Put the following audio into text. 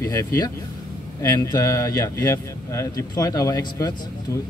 We have here. And yeah, we have deployed our experts to